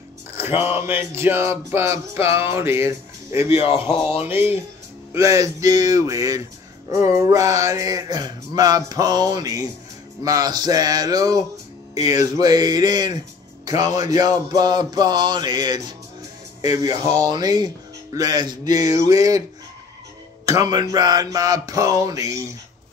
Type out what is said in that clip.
Come and jump up on it. If you're horny, let's do it. Ride it, my pony. My saddle is waiting. Come and jump up on it. If you're horny, let's do it. Come and ride my pony.